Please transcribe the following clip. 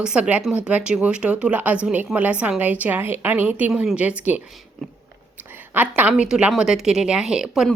सगळ्यात महत्त्वाची गोष्ट तुला अजून एक मला सांगायची आहे आणि ती म्हणजेच की आत्ता मी तुला मदत केलेली आहे, पण.